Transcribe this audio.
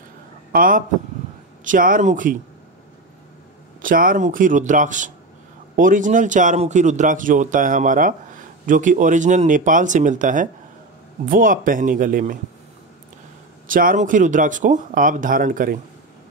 आप चार मुखी रुद्राक्ष, ओरिजिनल चार मुखी रुद्राक्ष जो होता है हमारा, जो कि ओरिजिनल नेपाल से मिलता है, वो आप पहने गले में। चार मुखी रुद्राक्ष को आप धारण करें।